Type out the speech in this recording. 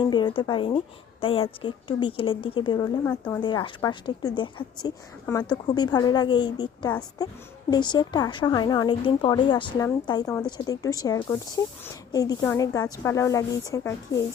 বেরোতে পারিনি, তাই আজকে একটু বিকেলের দিকে বেরোলাম আর তোমাদের আশপাশটা একটু দেখাচ্ছি। আমার তো খুবই ভালো লাগে এই দিকটা আসতে, বেশি একটা আসা হয় না, অনেক দিন পরেই আসলাম, তাই তোমাদের সাথে একটু শেয়ার করছি। এইদিকে অনেক গাছপালাও লাগিয়েছে কাকি। এই।